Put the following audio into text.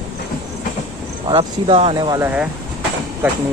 और अब सीधा आने वाला है कटनी।